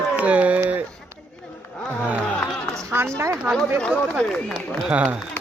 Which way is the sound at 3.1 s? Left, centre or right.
Right.